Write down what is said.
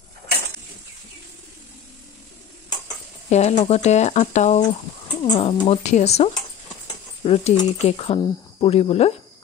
ইয়াৰ লগতে আটাও মঠি আছোঁ ৰুটি কেইখন পুৰিবলৈ।